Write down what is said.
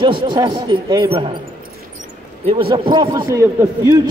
Just testing Abraham. It was a prophecy of the future.